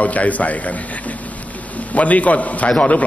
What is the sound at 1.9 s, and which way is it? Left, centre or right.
A man's voice, left.